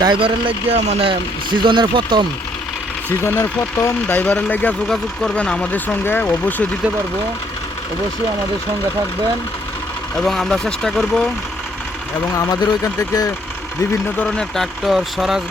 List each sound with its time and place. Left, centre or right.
0.0 s speech: right
3.2 s speech: left
4.0 s speech: left
10.2 s speech: centre
12.4 s speech: left
14.2 s speech: centre